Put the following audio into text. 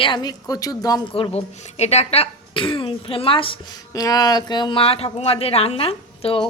আমি কচুর দম করব। এটা একটা ফেমাস মা ঠাকুমাদের রান্না। তো।